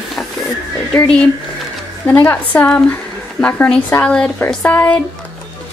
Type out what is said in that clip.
After they're dirty. Then I got some macaroni salad for a side.